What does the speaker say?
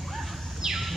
(no speech)